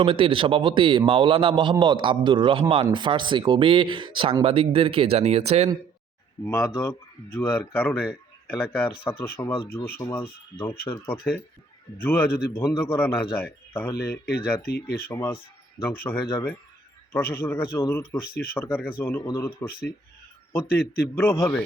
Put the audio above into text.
সমিতির সভাপতি মাওলানা মোহাম্মদ আব্দুর রহমান ফার্সি কবি সাংবাদিকদেরকে জানিয়েছেন, মাদক জুয়ার কারণে এলাকার ছাত্র সমাজ, যুব সমাজ ধ্বংসের পথে। জুয়া যদি বন্ধ করা না যায় তাহলে এই জাতি, এই সমাজ ধ্বংস হয়ে যাবে। প্রশাসনের কাছে অনুরোধ করছি, সরকারের কাছে অনুরোধ করছি, অতি তীব্রভাবে।